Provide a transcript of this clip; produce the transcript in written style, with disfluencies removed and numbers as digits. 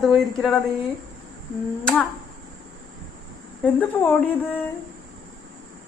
പോയിരിക്കണടാ നീ. എന്ത് പോടിയത്?